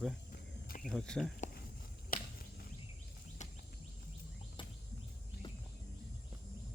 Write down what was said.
হচ্ছে।